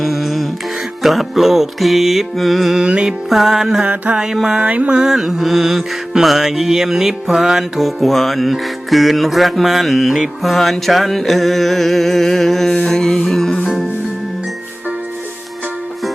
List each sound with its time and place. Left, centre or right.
0.0 s music: centre
1.0 s mantra: centre
2.7 s mantra: centre
3.2 s music: centre
3.8 s mantra: right
5.0 s mantra: centre
12.7 s music: centre